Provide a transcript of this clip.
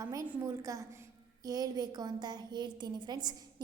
Comment ಮೂಲಕ ಹೇಳಬೇಕು ಅಂತ ಹೇಳ್ತೀನಿ ಫ್ರೆಂಡ್ಸ್.